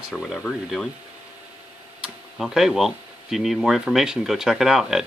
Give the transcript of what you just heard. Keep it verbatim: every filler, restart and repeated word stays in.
Or whatever you're doing. Okay, well, if you need more information, go check it out at